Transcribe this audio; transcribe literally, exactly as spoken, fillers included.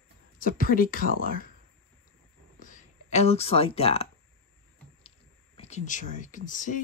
It's a pretty color. It looks like that. Making sure you can see.